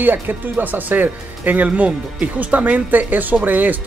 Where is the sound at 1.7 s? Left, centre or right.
Right.